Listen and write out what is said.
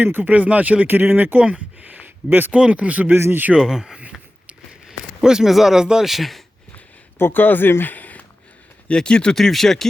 Жінку призначили керівником без конкурсу, без нічого. Ось ми зараз далі показуємо, які тут рівчаки.